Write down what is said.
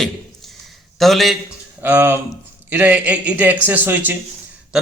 তাহলে এটা এক্সেস হয়েছে। তার।